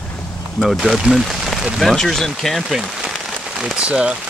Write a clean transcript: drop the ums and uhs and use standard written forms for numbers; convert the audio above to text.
No judgments. Adventures in camping. It's